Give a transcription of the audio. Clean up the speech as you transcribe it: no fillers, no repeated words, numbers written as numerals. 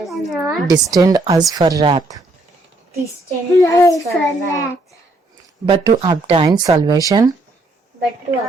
Destined us for wrath, Destined us for wrath, but to obtain salvation. But to